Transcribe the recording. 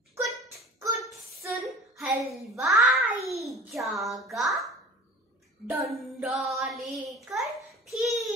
कुट कुट सुन हलवाई जागा, डंडा लेकर।